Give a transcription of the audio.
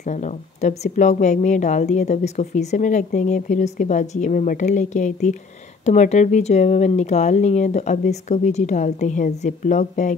ना हो। तो अब ज़िपलॉक बैग में ये डाल दिया, तो अब इसको फ्रीज़र में रख देंगे। फिर उसके बाद जी मैं मटर लेके आई थी, तो मटर भी जो है वो मैंने निकाल ली है, तो अब इसको भी जी डालते हैं ज़िपलॉक बैग।